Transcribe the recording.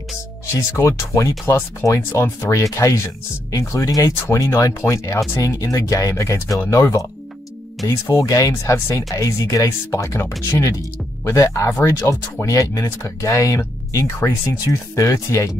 She scored 20 plus points on 3 occasions, including a 29-point outing in the game against Villanova. These 4 games have seen Azzi get a spike in opportunity, with her average of 28 minutes per game increasing to 38